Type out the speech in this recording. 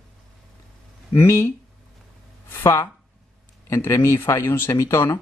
Mi, Fa, entre Mi y Fa hay un semitono.